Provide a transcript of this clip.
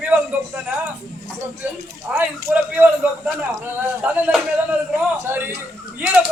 பீவாளம் தோப்பு தானே? இது பூரா பீவாளம் தோப்பு தானே? தன்னை தனிமையா தானே இருக்கிறோம். சரி. ஈர.